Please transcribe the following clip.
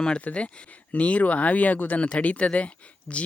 ಮಾಡ್ತದೆ, ನೀರು ಆವಿಯಾಗುವುದನ್ನು ತಡೀತದೆ.